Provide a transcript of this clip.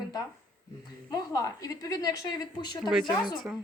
Гвинта? Могла. І відповідно, якщо я відпущу так зразу, Витягнеться.